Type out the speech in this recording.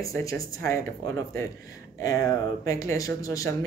They're just tired of all of the backlash on social media.